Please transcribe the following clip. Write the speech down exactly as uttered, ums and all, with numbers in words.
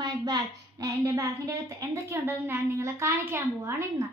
My bag. എന്റെ ബാഗിന്റെ അകത്ത് എന്തൊക്കെയുണ്ടെന്ന് ഞാൻ നിങ്ങളെ കാണിക്കാൻ പോവാണ് ഇന്ന്.